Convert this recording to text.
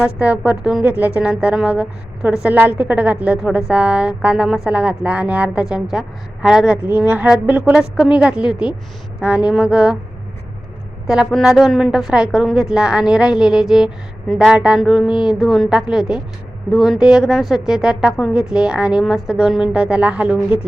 मस्त परतून घेतल्याच्या नंतर मग थोडंसं लाल तिखट घातलं, थोडासा कांदा मसाला घातला आणि अर्धा चमचा हळद घातली. मी हळद बिलकुलच कमी घातली होती. आणि मग त्याला पुन्हा 2 मिनटं फ्राय करून घेतला आणि राहिलेले जे डाळ तांदूळ मी धुवून टाकले होते, धुवून ते एकदम स्वच्छ त्यात टाकून घेतले आणि मस्त 2 मिनटं त्याला हलवून घेतलं.